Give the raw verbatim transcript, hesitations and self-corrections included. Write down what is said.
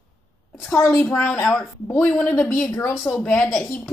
Charlie Brown out. Boy wanted to be a girl so bad that he